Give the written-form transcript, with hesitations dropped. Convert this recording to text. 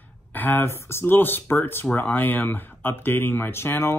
I have little spurts where I am updating my channel.